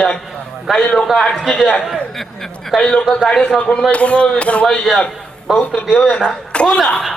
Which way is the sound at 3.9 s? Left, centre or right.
Left.